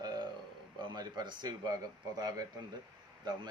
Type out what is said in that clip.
മാതിരി പരസ്യ വിഭാഗം പ്രതാപേട്ടുണ്ട്, ധർമ്മ.